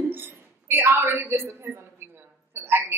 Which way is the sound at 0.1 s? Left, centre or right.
Right.